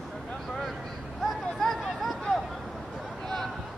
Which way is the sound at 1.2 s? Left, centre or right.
Centre.